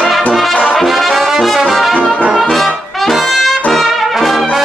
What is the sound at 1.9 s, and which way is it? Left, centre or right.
Brass instrument, left.